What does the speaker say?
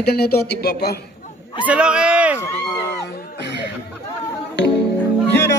Nito at iba pa. Isa lang eh! Sa mga... You know.